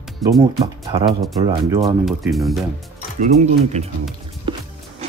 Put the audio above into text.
너무 막 달아서 별로 안 좋아하는 것도 있는데 이 정도는 괜찮은 것 같아요.